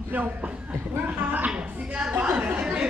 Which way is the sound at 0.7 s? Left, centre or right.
Right.